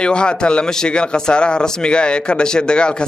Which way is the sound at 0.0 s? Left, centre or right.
Left.